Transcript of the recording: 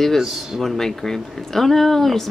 It was one of my grandparents. Oh no, you